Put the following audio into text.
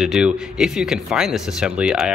To do. If you can find this assembly, I